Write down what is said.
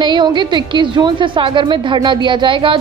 नहीं होंगी तो 21 जून से सागर में धरना दिया जाएगा।